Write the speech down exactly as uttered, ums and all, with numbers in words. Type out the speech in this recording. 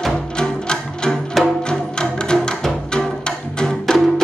(no speech)